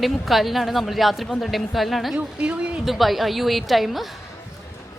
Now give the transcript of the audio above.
3:45-നാണ് നമ്മൾ, രാത്രി 12:45-നാണ് Dubai UAE time.